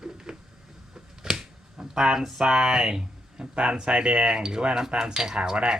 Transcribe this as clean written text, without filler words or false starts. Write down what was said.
น้ำตาลทราย น้ำตาลทรายแดง หรือว่าน้ำตาลทรายขาวก็ได้